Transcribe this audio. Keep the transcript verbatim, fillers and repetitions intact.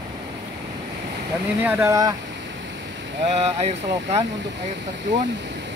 Dan ini adalah eh, air selokan untuk air terjun.